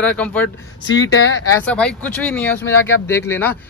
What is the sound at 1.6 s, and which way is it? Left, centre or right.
Speech, centre.